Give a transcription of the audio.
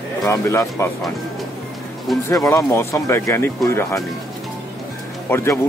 रामविलास पासवान जी को। उनसे बड़ा मौसम वैज्ञानिक कोई रहा नहीं। और जब।